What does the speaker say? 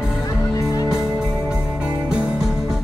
(no speech)